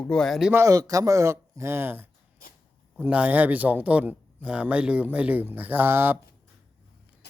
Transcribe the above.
ด้วย อันนี้มะเอิกครับมะเอิก คุณนายให้ไปสองต้นไม่ลืมไม่ลืมนะครับ